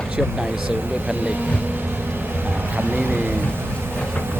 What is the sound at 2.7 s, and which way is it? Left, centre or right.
Speech, right.